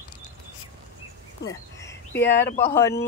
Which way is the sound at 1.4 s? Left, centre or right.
Left.